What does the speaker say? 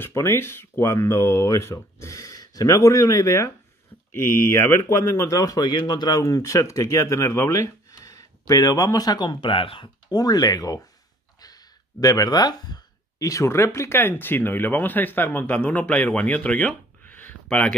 Os ponéis cuando eso. Se me ha ocurrido una idea y a ver cuándo encontramos, porque quiero encontrar un set que quiera tener doble. Pero vamos a comprar un Lego de verdad y su réplica en chino. Y lo vamos a estar montando uno Player One y otro yo, para que